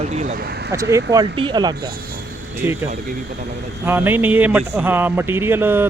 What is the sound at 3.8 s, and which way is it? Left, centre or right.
Speech, centre.